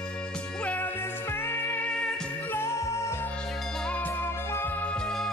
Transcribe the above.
Well, this man loves you, woman.